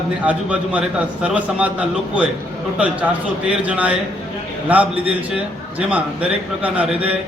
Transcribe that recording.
આજુબાજુમાં રહેતા સર્વ સમાજના લોકોએ ટોટલ 413 જણાએ લાભ લીધેલ છે, જેમાં દરેક પ્રકારના હૃદય.